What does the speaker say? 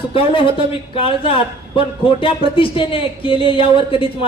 सुकावलं होतं मी काळजात, पण खोट्या प्रतिष्ठेने केले यावर कधीच.